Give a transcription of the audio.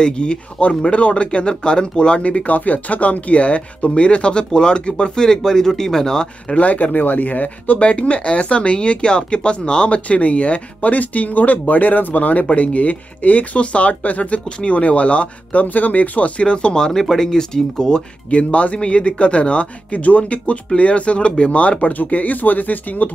और middle order के अंदर कारन पोलार्ड ने भी काफी अच्छा काम किया है, तो मेरे हिसाब से पोलार्ड के ऊपर फिर एक बार ये जो टीम है ना रिलाई करने वाली है। तो बैटिंग में ऐसा नहीं है कि आपके पास नाम अच्छे नहीं है, पर इस टीम को थोड़े बड़े रन बनाने पड़ेंगे। 160-65 से कुछ नहीं होने वाला, कम से कम 180 रन तो मारने पड़ेंगे इस टीम को। गेंदबाजी में ये दिक्कत है ना कि जो उनके कुछ प्लेयर्स है थोड़े बीमार पड़ चुके हैं, इस वजह से इस टीम को।